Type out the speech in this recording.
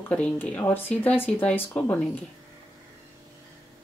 करेंगे और सीधा सीधा इसको बुनेंगे।